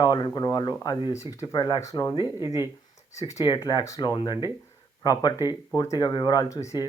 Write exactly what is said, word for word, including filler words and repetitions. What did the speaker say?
కావాలనుకున్న వాళ్ళు, అది సిక్స్టీ ఫైవ్ ల్యాక్స్లో ఉంది, ఇది సిక్స్టీ ఎయిట్ ల్యాక్స్లో ఉందండి. ప్రాపర్టీ పూర్తిగా వివరాలు చూసి.